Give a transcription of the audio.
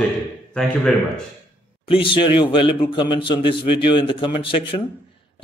Thank you very much. Please share your valuable comments on this video in the comment section.